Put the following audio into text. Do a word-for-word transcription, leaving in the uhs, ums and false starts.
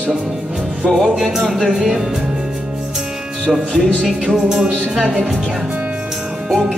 Som fågeln under himlen som flyr sin kurs när den kan. Och.